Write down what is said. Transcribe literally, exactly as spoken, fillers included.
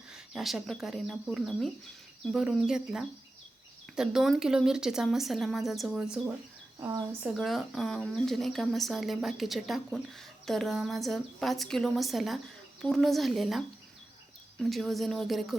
अशा प्रकारे ना पूर्ण मी भरून घेतला. तर दोन किलो मिरचीचा मसाला माझा जवळजवळ सगळं म्हणजे नाही का मसाले बाकीचे टाकून तर माझा पाच किलो मसाला पूर्ण झालेला, म्हणजे वजन वगैरे करून.